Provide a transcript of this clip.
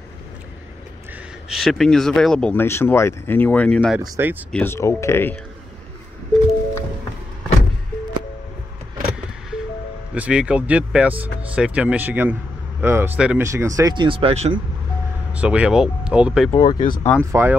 Shipping is available nationwide. Anywhere in the United States is okay. This vehicle did pass State of Michigan safety inspection. So we have all the paperwork is on file.